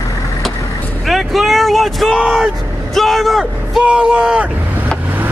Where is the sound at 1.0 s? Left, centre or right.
Centre.